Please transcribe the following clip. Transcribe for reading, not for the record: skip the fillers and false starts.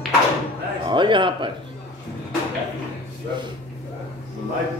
Olha, rapaz.